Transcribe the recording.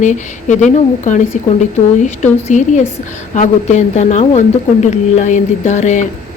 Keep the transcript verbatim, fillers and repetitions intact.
ಎದೆನೋವು ಕಾಣಿಸಿಕೊಂಡಿತ್ತು. ಇಷ್ಟು ಸೀರಿಯಸ್ ಆಗುತ್ತೆ ಅಂತ ನಾವು ಅಂದುಕೊಂಡಿರಲಿಲ್ಲ ಎಂದಿದ್ದಾರೆ.